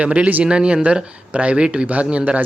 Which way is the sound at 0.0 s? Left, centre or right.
Right.